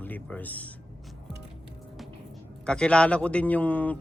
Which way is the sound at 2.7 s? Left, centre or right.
Centre.